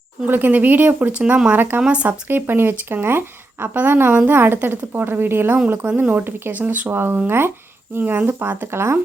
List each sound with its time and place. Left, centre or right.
0.3 s speech: right
1.8 s speech: right
2.2 s speech: right
5.8 s speech: right
6.9 s speech: right
7.9 s speech: right
8.3 s speech: right